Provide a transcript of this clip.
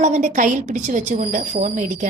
അവന്റെ കയ്യിൽ പിടിച്ചു വെച്ചുകൊണ്ട് ഫോൺ മേടിക്കാൻ.